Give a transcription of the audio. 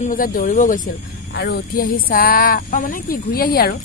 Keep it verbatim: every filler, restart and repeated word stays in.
বজাত দৌৰিব গৈছিল আৰু উঠি আহি চাহ, অ মানে কি, ঘূৰি আহি আৰু।